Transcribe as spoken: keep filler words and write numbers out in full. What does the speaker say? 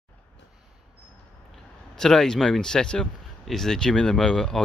Today's mowing setup is the Jimmy the Mower.